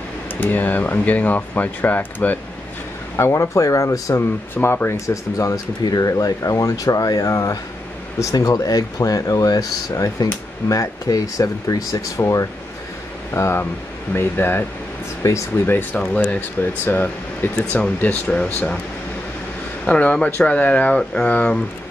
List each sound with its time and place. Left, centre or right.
0.4 s speech: left
3.2 s speech: left
4.6 s speech: left
4.8 s speech: left
10.7 s speech: left
12.2 s speech: left
13.3 s speech: left
15.2 s speech: left
15.6 s speech: left
19.8 s speech: left